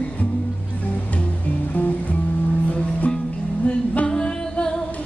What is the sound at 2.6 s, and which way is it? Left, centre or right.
Music, left.